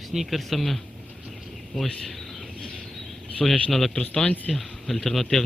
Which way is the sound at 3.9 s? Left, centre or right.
Left.